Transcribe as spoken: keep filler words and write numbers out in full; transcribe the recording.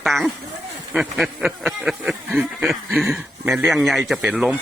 ตัง แม่เลี้ยงใหญ่จะเป็นลม